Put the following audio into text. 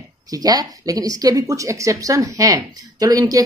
ठीक है, लेकिन इसके भी कुछ एक्सेप्शन हैं। चलो इनके।